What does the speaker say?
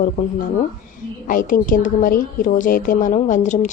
కోరుకుంటున్నాను. అయితే ఇంకెందుకు మరి, ఈరోజు అయితే మనం వంజరం.